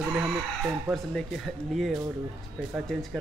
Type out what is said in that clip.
बदले हमें पैम्पर्स लेके लिए और पैसा चेंज कर।